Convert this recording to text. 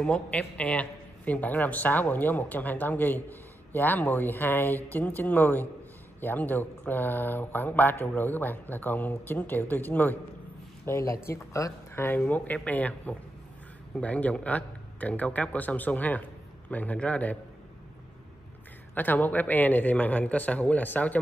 S21 FE phiên bản RAM 6 bộ nhớ 128 GB, giá 12.990, giảm được khoảng 3,5 triệu các bạn, là còn 9 triệu 490. Đây là chiếc S21 FE, một phiên bản dòng S cận cao cấp của Samsung ha, màn hình rất là đẹp. S21 FE này thì màn hình có sở hữu là 6.